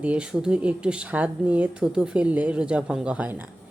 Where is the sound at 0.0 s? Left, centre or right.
Centre.